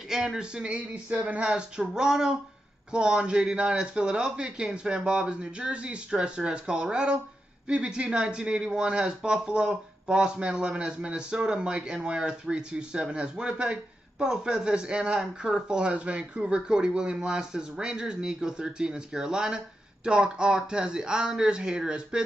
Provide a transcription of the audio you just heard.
Anderson 87 has Toronto. Claunge 89 has Philadelphia. Canes Fan Bob has New Jersey. Stresser has Colorado. VBT 1981 has Buffalo. Bossman 11 has Minnesota. Mike NYR 327 has Winnipeg. Bo Fifth has Anaheim. Kerfel has Vancouver. Cody William Last has the Rangers. Nico 13 has Carolina. Doc Oct has the Islanders. Hater has Pittsburgh.